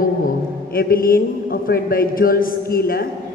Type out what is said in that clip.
Boho. Evelyn, offered by Jules Kila.